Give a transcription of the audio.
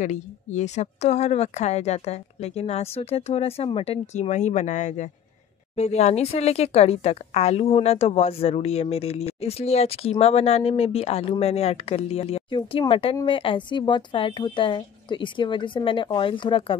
कड़ी, ये सब तो हर वक्त खाया जाता है, लेकिन आज सोचा थोड़ा सा मटन कीमा ही बनाया जाए। बिरयानी से लेके कड़ी तक आलू होना तो बहुत ज़रूरी है मेरे लिए, इसलिए आज कीमा बनाने में भी आलू मैंने ऐड कर लिया। क्योंकि मटन में ऐसी बहुत फैट होता है तो इसकी वजह से मैंने ऑयल थोड़ा कम।